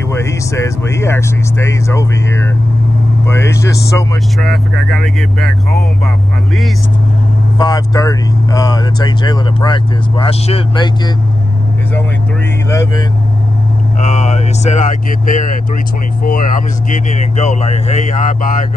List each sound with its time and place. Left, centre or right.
0.1 s speech: centre
7.5 s speech: centre
12.6 s speech: centre
14.0 s speech: centre